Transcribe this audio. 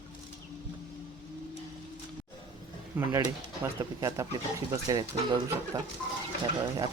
मंडळी, मस्तपैकी आता आपले पक्षी बसलेले आहेत, तुम्ही बघू शकता. तर.